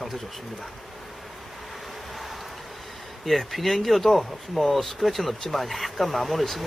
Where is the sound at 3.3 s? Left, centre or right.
Centre.